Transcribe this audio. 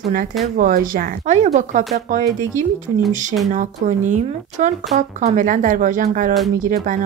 عفونت واژن. آیا با کاپ قاعدگی می‌تونیم شنا کنیم؟ چون کاپ کاملا در واژن قرار می‌گیره.